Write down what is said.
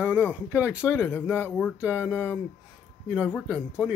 I don't know. I'm kind of excited. I've not worked on, you know, I've worked on plenty.